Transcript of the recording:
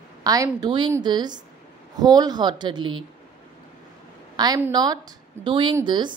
I am doing this wholeheartedly. I am not doing this.